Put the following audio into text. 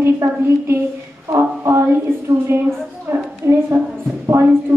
Republic Day, all students.